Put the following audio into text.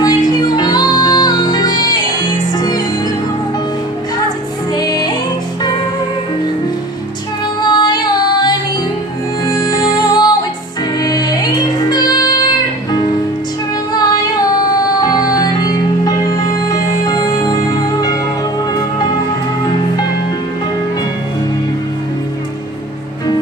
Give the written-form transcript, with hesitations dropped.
Like you always do, 'cause it's safer to rely on you. Oh, it's safer to rely on you.